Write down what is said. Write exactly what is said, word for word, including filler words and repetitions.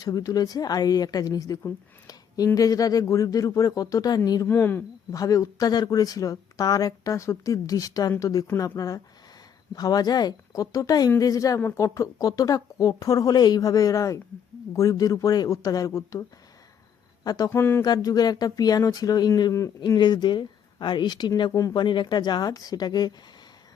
ছবি তুলেছে। আর এই একটা জিনিস দেখুন, ইংরেজরা যে গরিবদের উপরে কতটা নির্মমভাবে অত্যাচার করেছিল তার একটা সত্যি দৃষ্টান্ত দেখুন আপনারা। ভাবা যায় কতটা ইংরেজরা কঠোর, কতটা কঠোর হলে এইভাবে এরা গরিবদের উপরে অত্যাচার করতো। আর তখনকার যুগের একটা পিয়ানো ছিল ইংরেজদের, আর ইস্ট ইন্ডিয়া কোম্পানির একটা জাহাজ, সেটাকে।